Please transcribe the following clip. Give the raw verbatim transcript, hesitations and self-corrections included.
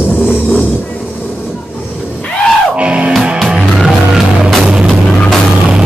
(no speech)